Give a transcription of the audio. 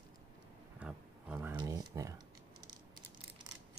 ครับประมาณนี้เนี่ย